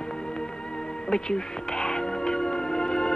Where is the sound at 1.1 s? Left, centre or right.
Left.